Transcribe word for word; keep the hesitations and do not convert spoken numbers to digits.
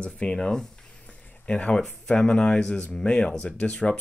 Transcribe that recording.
Benzophenone and how it feminizes males. It disrupts